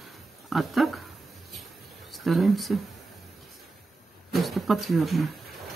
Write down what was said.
А так стараемся просто потверже.